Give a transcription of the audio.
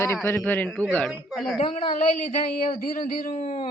ભરી ભરી ભરીને પુગાડું. એટલે ડંગણા લઈ લીધા, એ ધીરું ધીરું.